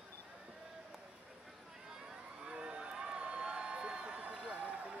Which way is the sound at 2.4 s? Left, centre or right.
Right.